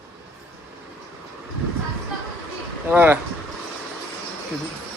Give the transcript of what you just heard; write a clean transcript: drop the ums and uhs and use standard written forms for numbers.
हे बघा.